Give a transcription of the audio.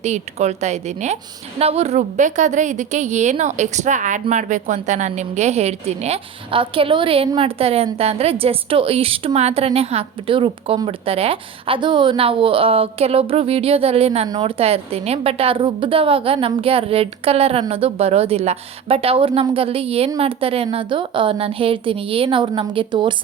ಇಟ್ಕೊಳ್ತಾ ಇದ್ದೀನಿ. ನಾವು ರುಬ್ಬಬೇಕಾದ್ರೆ ಇದಕ್ಕೆ ಏನು ಎಕ್ಸ್ಟ್ರಾ ಆ್ಯಡ್ ಮಾಡಬೇಕು ಅಂತ ನಾನು ನಿಮಗೆ ಹೇಳ್ತೀನಿ. ಕೆಲವ್ರು ಏನು ಮಾಡ್ತಾರೆ ಅಂತ ಅಂದರೆ, ಜಸ್ಟು ಇಷ್ಟು ಮಾತ್ರನೇ ಹಾಕ್ಬಿಟ್ಟು ರುಬ್ಕೊಂಬಿಡ್ತಾರೆ. ಅದು ನಾವು ಕೆಲವೊಬ್ಬರು ವೀಡಿಯೋದಲ್ಲಿ ನಾನು ನೋಡ್ತಾ ಇರ್ತೀನಿ. ಬಟ್ ಆ ರುಬ್ಬಿದವಾಗ ನಮಗೆ ಆ ರೆಡ್ ಕಲರ್ ಅನ್ನೋದು ಬರೋದಿಲ್ಲ. ಬಟ್ ಅವ್ರು ನಮಗಲ್ಲಿ ಏನು ಮಾಡ್ತಾರೆ ಅನ್ನೋದು ನಾನು ಹೇಳ್ತೀನಿ, ಏನು ಅವ್ರು ನಮಗೆ.